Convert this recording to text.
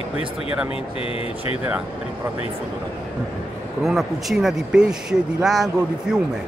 Questo chiaramente ci aiuterà per il futuro. Con una cucina di pesce, di lago, di fiume.